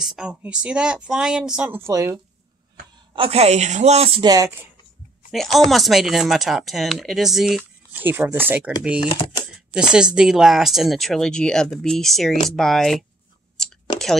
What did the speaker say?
Oh, you see that? Flying? Something flew. Okay, last deck. They almost made it in my top 10. It is the Keeper of the Sacred Bee. This is the last in the trilogy of the Bee series by Kelly.